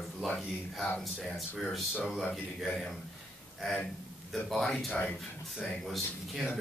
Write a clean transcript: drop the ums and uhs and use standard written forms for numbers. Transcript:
Lucky happenstance. We are so lucky to get him. And the body type thing was, you can't.